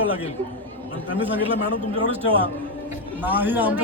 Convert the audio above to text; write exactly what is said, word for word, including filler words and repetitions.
लागेल. आणि त्यांनी सांगितलं, मॅडम, तुमच्याकडेच ठेवा. नाही आमच्या.